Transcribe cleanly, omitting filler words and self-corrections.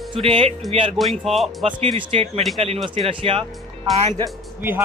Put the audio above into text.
Today we are going for Bashkir State Medical University, Russia, and we